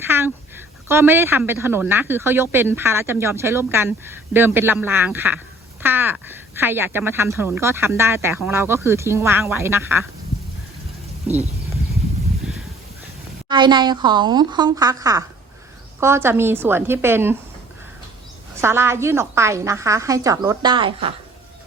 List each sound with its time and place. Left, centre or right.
0.0 s speech: centre
11.3 s speech: centre
13.5 s speech: centre
18.6 s speech: centre